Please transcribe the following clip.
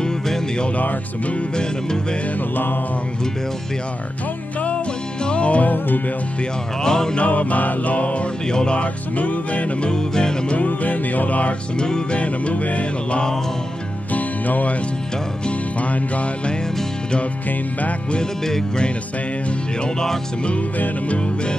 Moving, the old ark's a moving, a moving along. Who built the ark? Oh, Noah, Noah. Oh, who built the ark? Oh, Noah, my Lord. The old ark's a moving, a moving, a moving. The old ark's a moving, a moving along. Noah asked the dove to find dry land. The dove came back with a big grain of sand. The old ark's a moving, a moving.